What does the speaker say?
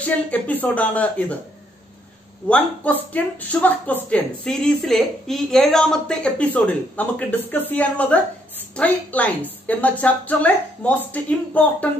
എപ്പിസോഡാണ് ഇത്. One question sure question സീരീസിലെ ഈ ഏഴാമത്തെ എപ്പിസോഡിൽ നമുക്ക് ഡിസ്കസ് ചെയ്യാനുള്ളത് സ്ട്രൈറ്റ് ലൈൻസ് എന്ന ചാപ്റ്ററിലെ മോസ്റ്റ് ഇമ്പോർട്ടന്റ്.